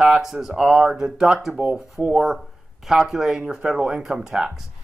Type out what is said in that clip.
Taxes are deductible for calculating your federal income tax.